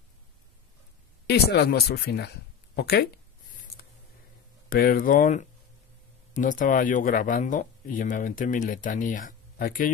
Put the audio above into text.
Y se las muestro al final, ¿ok? Perdón, no estaba yo grabando y ya me aventé mi letanía. Aquí hay